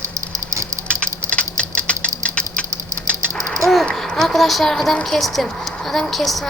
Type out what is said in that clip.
Oo, arkadaşlar, adamı kestim. Adamı kestim.